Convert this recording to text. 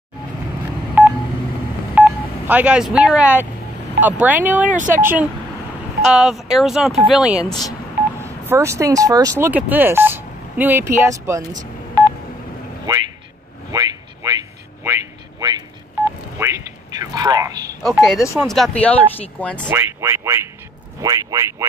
Hi guys, we are at a brand new intersection of Arizona Pavilions. First things first, look at this. New APS buttons. Wait, wait, wait, wait, wait. Wait to cross. Okay, this one's got the other sequence. Wait, wait, wait, wait, wait, wait.